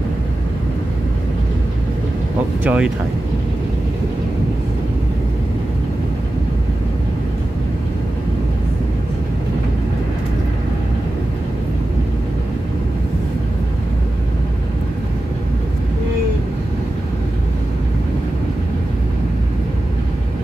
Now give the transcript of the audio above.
好，再提。